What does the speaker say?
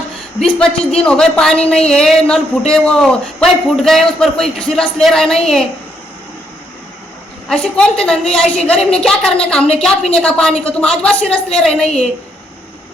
20-25 दिन हो गए, पानी नहीं है, नल फूटे, वो पाइप फूट गए, उस पर कोई सीरियस ले रहा नहीं है। ऐसे कौन से धंधे? ऐसे गरीब ने क्या करने का, हमने क्या पीने का पानी को? तुम आज बात सीरियस ले रहे नहीं है।